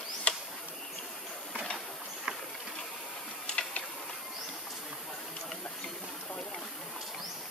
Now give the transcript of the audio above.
(no speech)